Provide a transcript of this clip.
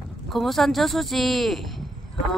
금오산 저수지.